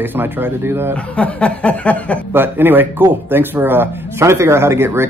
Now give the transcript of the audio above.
When I tried to do that. But anyway, cool. Thanks for trying to figure out how to get Rick.